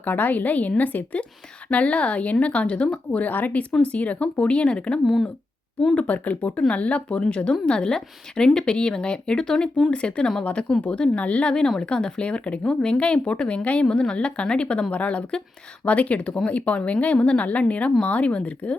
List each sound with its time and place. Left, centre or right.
0.0 s a woman's voice: left
11.8 s speech: centre